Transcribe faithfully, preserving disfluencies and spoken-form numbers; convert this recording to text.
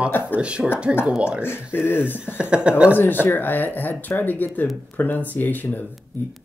For a short drink of water. It is. I wasn't sure. I had tried to get the pronunciation of.